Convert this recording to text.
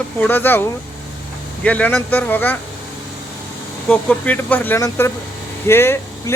पुढं जाऊ गेल्यानंतर बघा, कोकोपीट भरल्यानंतर हे.